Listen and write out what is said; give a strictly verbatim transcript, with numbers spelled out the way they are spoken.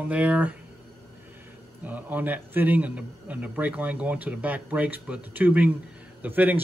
There uh, on that fitting and the, and the brake line going to the back brakes, but the tubing, the fittings.